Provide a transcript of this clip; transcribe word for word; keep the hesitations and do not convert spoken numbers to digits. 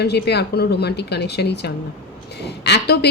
রিলেশনশিপে আর কোনো রোমান্টিক কানেকশানই চান না। এত।